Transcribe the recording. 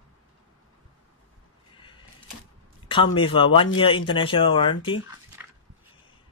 Come with a 1-year international warranty.